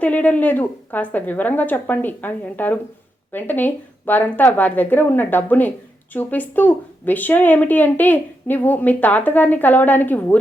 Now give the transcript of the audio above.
తెలియడం లేదు, కాస్త వివరంగా చెప్పండి అని అంటారు. వెంటనే వారంతా వారి దగ్గర ఉన్న డబ్బుని చూపిస్తూ, విషయం ఏమిటి అంటే నువ్వు మీ తాతగారిని కలవడానికి ఊరి